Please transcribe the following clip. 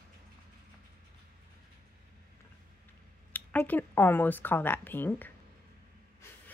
I can almost call that pink.